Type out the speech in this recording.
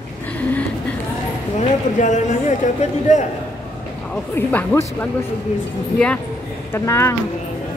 Gimana perjalanannya, capek tidak? Oh, bagus, bagus. Ya, tenang.